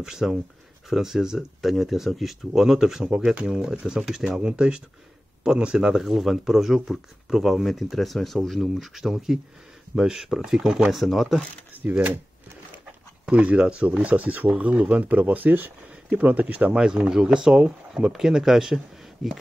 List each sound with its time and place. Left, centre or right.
0.0 s speech: centre
4.4 s speech: centre
6.0 s speech: centre
11.9 s speech: right
13.3 s speech: right
16.7 s speech: centre